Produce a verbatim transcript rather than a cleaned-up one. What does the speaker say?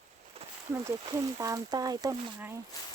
มันจะขึ้นตามใต้ต้นไม้